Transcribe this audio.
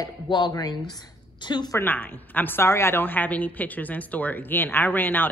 Walgreens, 2 for $9. I'm sorry I don't have any pictures in store. Again, I ran out.